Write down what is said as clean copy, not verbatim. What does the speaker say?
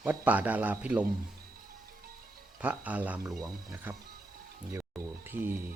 วัดป่าดาราภิรมย์ พระอารามหลวงนะครับ อยู่ที่